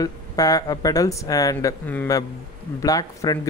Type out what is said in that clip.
pedals and black front.